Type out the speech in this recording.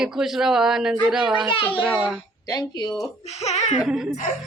खुश राहा, आनंदी राहा, हसत राहा. Thank you.